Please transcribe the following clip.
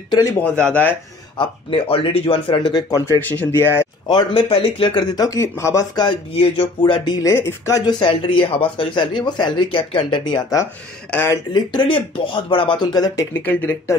Literally बहुत ज़्यादा है। आपने ऑलरेडी जुआन फेरांडो को एक कॉन्ट्रैक्ट एक्सटेंशन दिया है। और मैं पहले क्लियर कर देता हूँ कि हबास का ये जो पूरा डील है, इसका जो सैलरी है, हबास का जो सैलरी है वो सैलरी कैप के अंडर नहीं आता। एंड लिटरली बहुत बड़ा बात, उनका टेक्निकल डायरेक्टर।